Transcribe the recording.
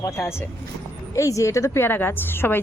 কথা আছে। এই যে এটা তো পেয়ারা গাছ, সবাই।